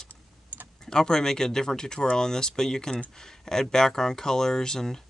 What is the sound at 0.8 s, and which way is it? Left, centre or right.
Speech, centre.